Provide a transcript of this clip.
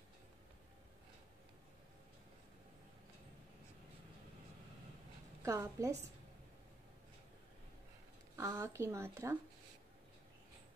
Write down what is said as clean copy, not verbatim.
का प्लस आ की मात्रा।